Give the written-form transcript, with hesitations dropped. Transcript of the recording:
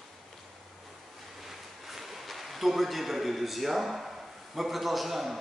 Добрый день, дорогие друзья! Мы продолжаем.